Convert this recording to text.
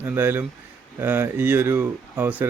എന്തായാലും ഈ ഒരു അവസരം.